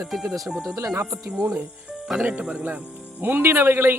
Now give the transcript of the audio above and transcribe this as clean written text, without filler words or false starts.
தீர்க்கதரிசன புத்தகத்தில் 43:18 பாருங்களேன். முந்தினவைகளை